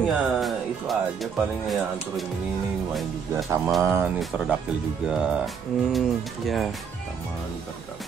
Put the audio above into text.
Ya itu aja paling ya, anthurium ini lumayan juga, sama nih pterodactyl juga. Ya. Sama nih pterodactyl.